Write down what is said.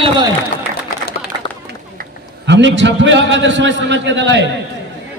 हमनी छपवे हक आदर्श समाज के दलाए।